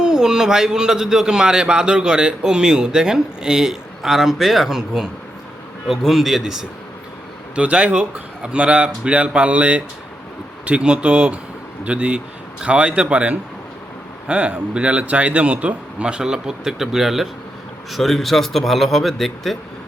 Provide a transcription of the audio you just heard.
অন্য ভাই বোনরা যদি ওকে মারে বা আদর করে, ও মিউ। দেখেন এই আরাম পেয়ে এখন ঘুম, ও ঘুম দিয়ে দিছে। তো যাই হোক, আপনারা বিড়াল পাললে ঠিকমতো যদি খাওয়াইতে পারেন, হ্যাঁ, বিড়ালের চাহিদা মতো, মাশাআল্লাহ প্রত্যেকটা বিড়ালের শরীর স্বাস্থ্য ভালো হবে দেখতে।